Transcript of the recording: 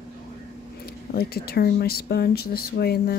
I like to turn my sponge this way and that.